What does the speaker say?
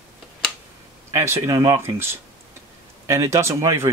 Absolutely no markings. And it doesn't weigh very